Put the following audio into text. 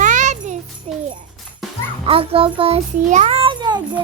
Majesty. Ako po si Ana.